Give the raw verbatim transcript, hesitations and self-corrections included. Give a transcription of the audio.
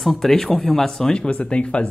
São três confirmações que você tem que fazer.